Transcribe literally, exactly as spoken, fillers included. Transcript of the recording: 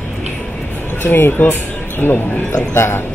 จะมีพวกขนมต่าง